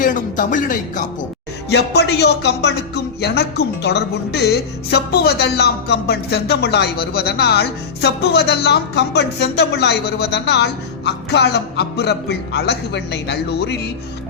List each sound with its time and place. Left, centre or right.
0.0 s speech: left